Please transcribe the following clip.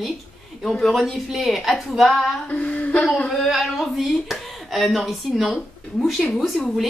Et on peut renifler à tout va, comme on veut, allons-y. Non, ici non. Mouchez-vous si vous voulez.